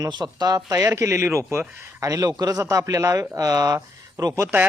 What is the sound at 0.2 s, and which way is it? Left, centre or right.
Speech, right.